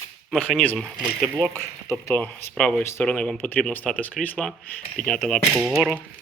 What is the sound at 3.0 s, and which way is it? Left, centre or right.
Speech, centre.